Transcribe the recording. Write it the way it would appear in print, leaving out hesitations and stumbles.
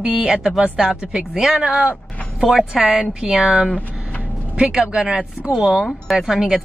Be at the bus stop to pick Ziana up. 4:10 p.m. Pick up Gunner at school. By the time he gets